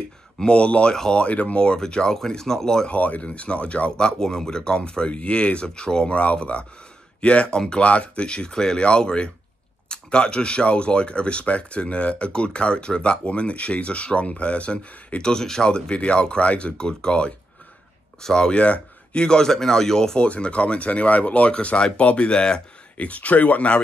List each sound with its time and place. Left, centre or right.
0.4 s speech: left; by 2.9 s centre
2.9 s speech: left
6.1 s speech: left
7.5 s speech: centre
7.8 s speech: left
8.3 s speech: centre
15.2 s speech: centre; by 16.7 s left
16.7 s speech: centre
19.2 s speech: centre
20.2 s speech: left
22.9 s speech: left